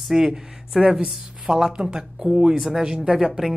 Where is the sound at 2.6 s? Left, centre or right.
Centre.